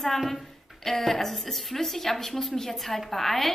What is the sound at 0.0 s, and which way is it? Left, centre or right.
A woman's voice, centre.